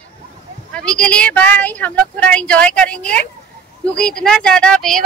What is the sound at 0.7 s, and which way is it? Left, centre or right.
Speech, centre.